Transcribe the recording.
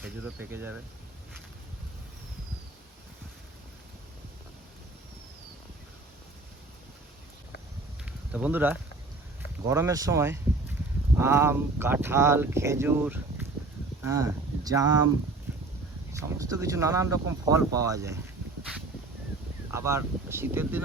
খেজুরও পেকে যাবে। তো বন্ধুরা, গরমের সময় আম, কাঁঠাল, খেজুর, হ্যাঁ, জাম, সমস্ত কিছু নানান রকম ফল পাওয়া যায়। আবার শীতের দিন।